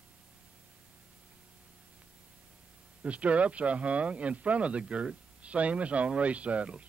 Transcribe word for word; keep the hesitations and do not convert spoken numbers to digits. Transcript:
The stirrups are hung in front of the girth, same as on race saddles.